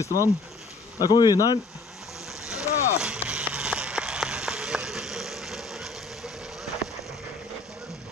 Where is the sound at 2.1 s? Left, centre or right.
Centre.